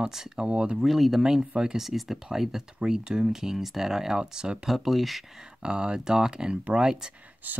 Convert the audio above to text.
Or really the main focus is to play the 3 Doomkings that are out, so Purplish, Dark, and Bright.